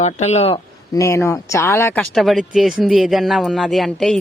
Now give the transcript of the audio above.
తోటలో నేను చాలా కష్టపడి చేసింది ఏదన్నా ఉన్నది అంటే.